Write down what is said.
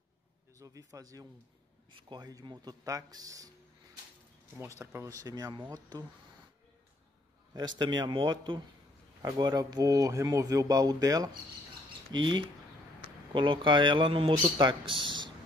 Resolvi fazer um corre de mototáxi. Vou mostrar para você minha moto. Esta é minha moto. Agora vou remover o baú dela e colocar ela no mototáxi.